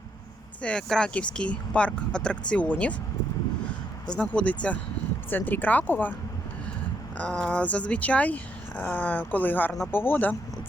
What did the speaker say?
Це Краківський парк атракціонів. Знаходиться в центрі Кракова. Зазвичай, коли гарна погода,